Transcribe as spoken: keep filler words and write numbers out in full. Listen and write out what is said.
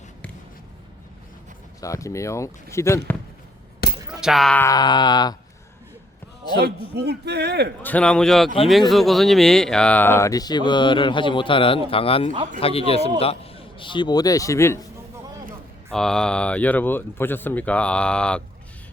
자, 김혜용 히든. 자, 아이 뭐, 목을 빼. 천하무적 이맹수 고수님이 야, 리시브를 하지 못하는 강한 타격이었습니다. 십오 대 십일. 아, 여러분 보셨습니까? 아,